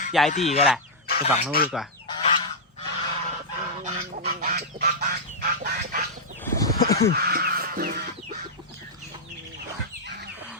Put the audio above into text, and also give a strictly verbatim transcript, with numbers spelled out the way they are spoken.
ย้ายที่ก็ได้ไปฝั่งนู้นดีกว่า